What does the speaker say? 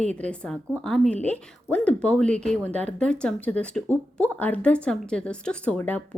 ಇದ್ದರೆ ಸಾಕು. ಆಮೇಲೆ ಒಂದು ಬೌಲಿಗೆ ಒಂದು ಅರ್ಧ ಚಮಚದಷ್ಟು ಉಪ್ಪು, ಅರ್ಧ ಚಮಚದಷ್ಟು ಸೋಡಾ.